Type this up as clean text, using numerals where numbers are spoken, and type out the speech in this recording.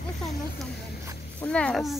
Estas no son buenas. Unas.